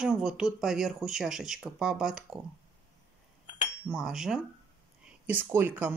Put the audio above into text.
Вот тут поверху чашечка по ободку. Мажем. И сколько